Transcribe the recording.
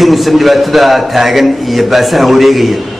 Inuusan dhibaatada taagan iyo baasaha wareegaya.